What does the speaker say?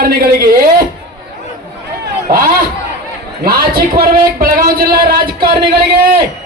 ರಾಜಕಾರಣಿಗಳಿಗೆ ನಾಚಿಕ್ ಬರ್ಬೇಕು ಬೆಳಗಾವಿ ಜಿಲ್ಲಾ ರಾಜಕಾರಣಿಗಳಿಗೆ.